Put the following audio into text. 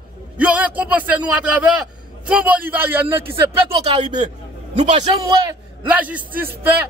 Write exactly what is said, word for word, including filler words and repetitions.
Yo récompensé nous à travers Fonds bolivarien qui c'est Petro-Caribe. Nous pas jamais la justice fait.